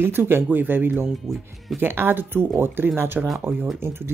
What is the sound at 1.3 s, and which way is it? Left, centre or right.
Speech, centre.